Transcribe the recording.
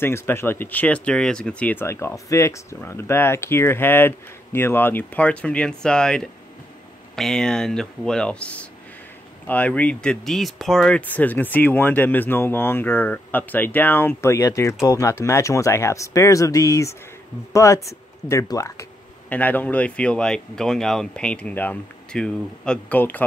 Especially like the chest area, as you can see, it's like all fixed around the back here, head, need a lot of new parts from the inside. And what else? I redid these parts. As you can see, one of them is no longer upside down, but yet they're both not the matching ones. I have spares of these, but they're black, and I don't really feel like going out and painting them to a gold color.